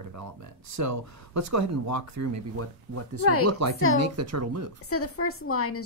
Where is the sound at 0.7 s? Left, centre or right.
Right.